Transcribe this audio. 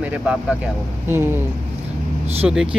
मेरे बाप का क्या होगा। सो देखिए।